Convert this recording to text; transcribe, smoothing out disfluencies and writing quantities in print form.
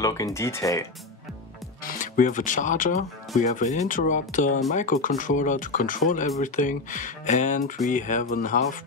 Look in detail. We have a charger, we have an interrupter, a microcontroller to control everything, and we have a half